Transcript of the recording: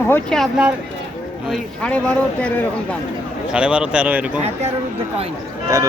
হচ্ছে আপনার ওই 12.5 13 এরকম দাম। 12.5 13 এরকম। হ্যাঁ, 13-র ঊর্ধ্বে কয় না। 13।